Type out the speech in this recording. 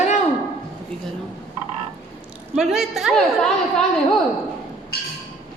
Tuguegarao. Margaret, تعالي تعالي تعالي هو.